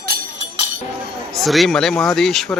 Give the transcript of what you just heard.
Shri Male Mahadeshwara.